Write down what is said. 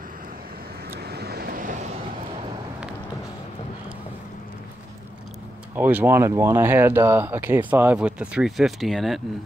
Always wanted one. I had a K5 with the 350 in it, and